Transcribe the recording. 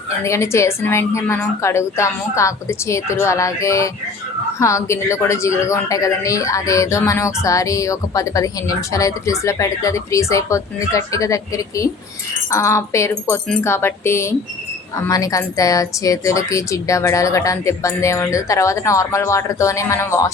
ఎందుకంటే చేసిన వెంటనే మనం కడుగుతాము, కాకపోతే చేతులు అలాగే గిన్నెలు కూడా జిగురుగా ఉంటాయి కదండి. అదేదో మనం ఒకసారి ఒక 10-15 నిమిషాలు అయితే ఫ్రిడ్జ్లో పెడితే అది ఫ్రీజ్ అయిపోతుంది, గట్టిగా దగ్గరికి పేరుకుపోతుంది. కాబట్టి మనకంత చేతులకి జిడ్డు అవ్వడాలు గట్రా అంత ఇబ్బంది ఏమి ఉండదు. తర్వాత నార్మల్ వాటర్తోనే మనం వాష్.